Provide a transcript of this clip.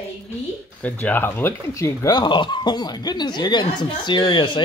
Baby. Good job. Look at you go. Oh my goodness, you're getting some serious